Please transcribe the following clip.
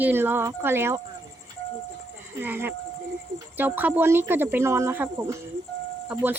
ยืนรอก็แล้ว นะครับ จบขบวนนี้ก็จะไปนอนนะครับผม ขบวน